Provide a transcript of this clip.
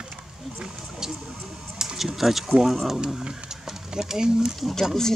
Chụp tay quang áo.ចាប់.